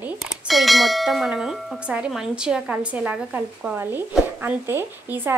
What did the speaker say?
So ఇది మొత్తం మనము ఒకసారి మంచిగా కలిసేలాగా కలుపుకోవాలి. అంతే. ఈసారి.